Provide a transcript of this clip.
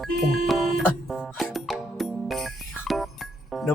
Oh. Ah.